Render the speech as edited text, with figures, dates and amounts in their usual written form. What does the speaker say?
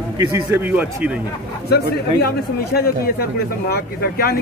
किसी से भी वो अच्छी नहीं है। सर, अभी आपने समीक्षा जो की है सर पूरे संभाग की, सर क्या?